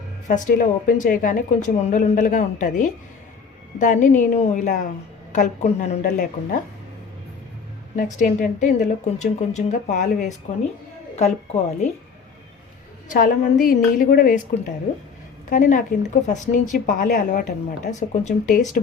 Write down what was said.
First ఇలా open చేయగానే కొంచెం ఉండలు ఉండలుగా ఉంటుంది. దాన్ని నేను ఇలా కలుపుకుంటున్నాను ఉండలు లేకుండా. నెక్స్ట్ ఏంటంటే ఇందులో కొంచెం కొంచెంగా పాలు వేసుకొని కలుపుకోవాలి. చాలామంది నీళ్ళు కూడా వేసుకుంటారు, కానీ నాకు ఎందుకో ఫస్ట్ నుంచి పాలే అలవాటు అనమాట. సో కొంచెం టేస్ట్.